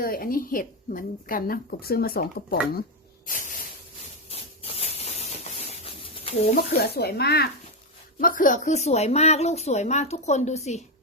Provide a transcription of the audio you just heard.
เลย อันนี้เห็ดเหมือนกันนะกบซื้อมาสองกระป๋อง โหมะเขือสวยมาก มะเขือคือสวยมาก ลูกสวยมากทุกคนดูสิ